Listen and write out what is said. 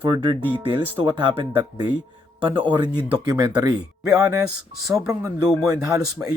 Further details to what happened that day, panoorin yung documentary. To be honest, sobrang nanlumo and halos maiyak.